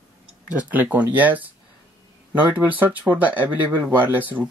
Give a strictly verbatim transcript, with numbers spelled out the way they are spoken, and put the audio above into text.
Just click on yes. Now it will search for the available wireless router.